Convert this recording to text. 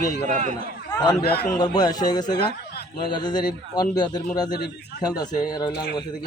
বিয়ে করা হতো না। অন বিয়া তোমার বয়স হয়ে গেছে গা, মনে করছে যে অন বিয়াদের মুরা যেটি খেলতেছে এরা হইলো আমার সাথে।